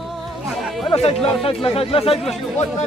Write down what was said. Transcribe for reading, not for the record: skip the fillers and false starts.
Side la, side la, side la, side la.